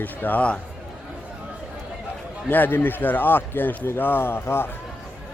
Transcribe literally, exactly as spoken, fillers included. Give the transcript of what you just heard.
İşte ha. Ne demişler, ah gençlik ah ah.